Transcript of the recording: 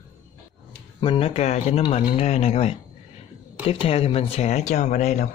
Mình đã cà cho nó mịn ra nè các bạn. Tiếp theo thì mình sẽ cho vào đây là.